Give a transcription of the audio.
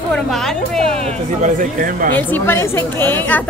Formal, ve. Este sí parece Ken, va. Él sí parece Ken. Hasta